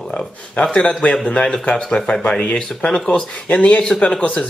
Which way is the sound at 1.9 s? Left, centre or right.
Centre.